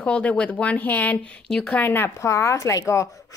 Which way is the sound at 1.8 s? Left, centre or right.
Left.